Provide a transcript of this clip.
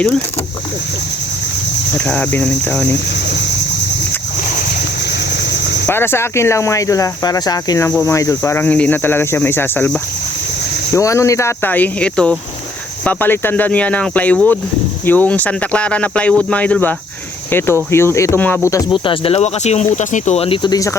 Idol. Grabe naman tao ni. Para sa akin lang mga idol ha. Para sa akin lang po mga idol. Parang hindi na talaga siya maisasalba. Yung ano ni tatay, ito, papalitan daw niya ng plywood. Yung Santa Clara na plywood mga idol ba? Ito, yung ito mga butas-butas. Dalawa kasi yung butas nito, andito din sa